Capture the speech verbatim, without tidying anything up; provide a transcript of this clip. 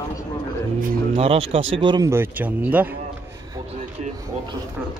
Нарашкасы көрүнбөйт жанында. Отуз эки отуз төрт.